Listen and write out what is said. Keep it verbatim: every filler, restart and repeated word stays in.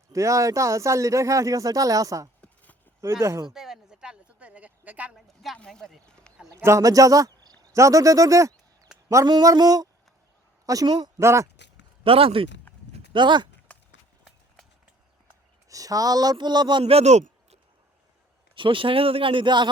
তুই এটা চার লিটার খাওয়া ঠিক আছে, টালে আসা। ওই দেখো, যা যা যা যা, দৌড় দে দৌড় দে, মারমু মারমু, আসমু, দাঁড়া দাঁড়া, তুই দাঁড়া। শালার পোলা পান বেদব, সর্ষে খেতে গাড়িতে।